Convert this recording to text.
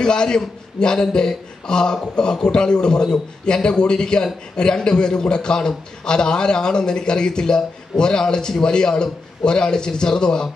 കാര്യം ഞാൻ എന്റെ കൂട്ടാളിയോട് പറഞ്ഞു, എന്റെ കൂടെ ഇരിക്കാൻ രണ്ടുപേരും കൂടെ കാണും. അതാരാണെന്ന് എനിക്കറിയത്തില്ല. ഒരാൾ ഇച്ചിരി വലിയ ആളും ഒരാൾ ഇച്ചിരി ചെറുതുമാണ്.